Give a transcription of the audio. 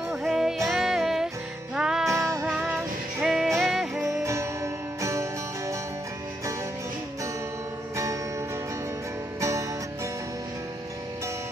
Hey, yeah, hey, hey.